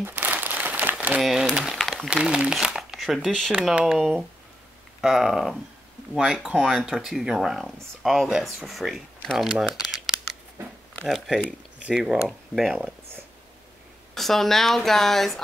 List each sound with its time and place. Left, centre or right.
0.0 s crumpling: right
1.2 s speech: centre
3.3 s speech: centre
3.8 s speech: centre
6.9 s speech: centre
14.1 s speech: centre